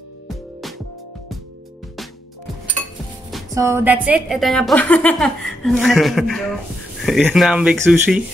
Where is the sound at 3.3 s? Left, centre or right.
Centre.